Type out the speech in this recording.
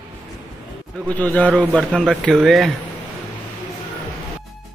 तो कुछ औजार और बर्तन रखे हुए हैं।